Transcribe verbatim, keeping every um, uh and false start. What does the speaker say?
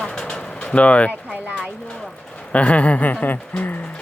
โดย ได้ขายหลายอยู่อะ.